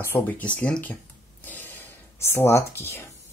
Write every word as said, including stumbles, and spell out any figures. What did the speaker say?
Особой кислинки. Сладкий.